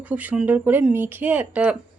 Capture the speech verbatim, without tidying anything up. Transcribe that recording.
খুব সুন্দর করে মেখে একটা।